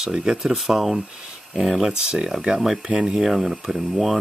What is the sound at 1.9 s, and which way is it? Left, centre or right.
Speech, right.